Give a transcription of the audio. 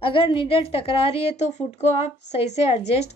अगर नीडल टकरा रही है तो फुट को आप सही से एडजस्ट।